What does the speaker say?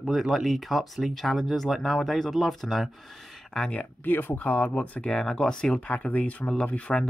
Was it like League Cups, League Challenges like nowadays? I'd love to know. And yeah, beautiful card once again. I got a sealed pack of these from a lovely friend.